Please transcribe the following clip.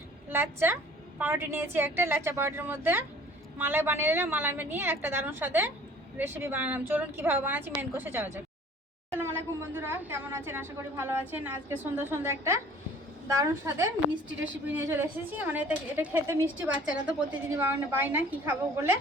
লাচ্চা পাউরুটি নিয়েছি একটা, লাচ্চা পাউরুটির মধ্যে মালাই বানিয়ে নিলাম। মালাই বানিয়ে একটা দারুণ স্বাদের রেসিপি বানালাম। চলুন কীভাবে বানাচ্ছি মেন কোষে যাওয়া যাক। আসসালামু আলাইকুম বন্ধুরা, কেমন আছেন? আশা করি ভালো আছেন। আজকে সন্ধ্যা সন্ধ্যা একটা দারুণ স্বাদের মিষ্টি রেসিপি নিয়ে চলে এসেছি। মানে এটা খেতে মিষ্টি, বাচ্চারা তো প্রতিদিনই বানানো পায় না, কি খাবো বলে।